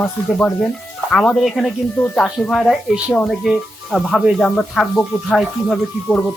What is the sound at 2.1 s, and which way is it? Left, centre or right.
Speech, centre.